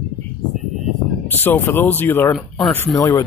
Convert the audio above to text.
So for those of you that aren't familiar with